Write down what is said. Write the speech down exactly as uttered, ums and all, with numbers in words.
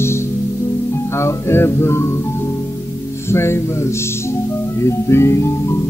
However famous it be.